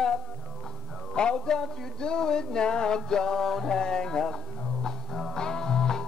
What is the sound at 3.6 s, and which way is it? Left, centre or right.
Music, centre.